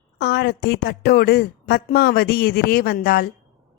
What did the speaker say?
ஆரத்தி தட்டோடு பத்மாவதி எதிரே வந்தாள்.